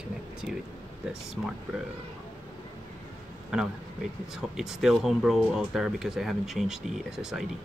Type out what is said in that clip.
Connect to the Smartbro. Oh no, wait, it's still Homebro Altera because I haven't changed the SSID.